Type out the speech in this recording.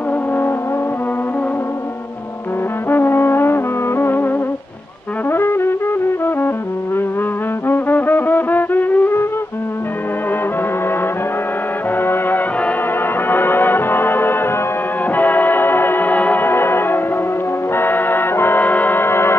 (no speech)